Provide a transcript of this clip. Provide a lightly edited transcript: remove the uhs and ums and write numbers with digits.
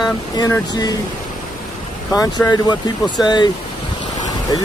Energy. Contrary to what people say, they